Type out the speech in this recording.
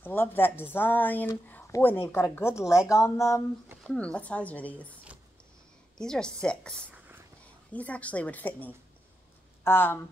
I love that design. Oh, and they've got a good leg on them. What size are these? These are 6. These actually would fit me.